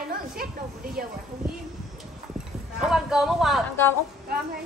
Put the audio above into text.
Nói xét đâu mà đi giờ quạt không nghiêm. Út ăn cơm Út ơi. Ăn cơm Út. Cơm.